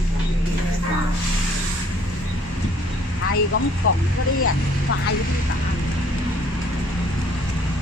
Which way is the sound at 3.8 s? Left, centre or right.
Left.